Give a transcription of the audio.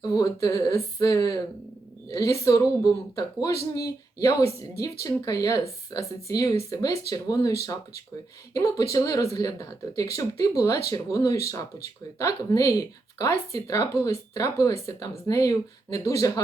От, з лісорубом також ні. Я ось дівчинка, я асоціюю себе з Червоною шапочкою. І ми почали розглядати. От якщо б ти була Червоною шапочкою, так, в неї в казці трапилося там з нею не дуже гарно.